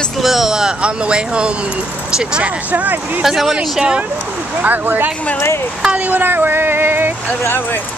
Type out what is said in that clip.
Just a little on the way home chit chat. Plus I want to show artwork. Back of my leg. Hollywood artwork. Hollywood artwork.